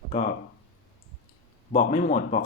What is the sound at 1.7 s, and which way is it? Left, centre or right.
Speech, left.